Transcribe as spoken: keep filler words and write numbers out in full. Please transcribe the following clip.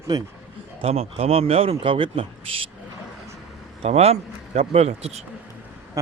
Etmeyin. Tamam tamam yavrum, kavga etme. Şşt. Tamam. Yapma öyle, tut.